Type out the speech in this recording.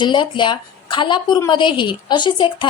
जिल्ह्यातल्या खालापूरमध्येही अशीच एक.